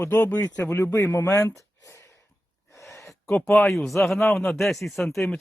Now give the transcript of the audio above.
Подобається в будь-який момент. Копаю, загнав на 10 см.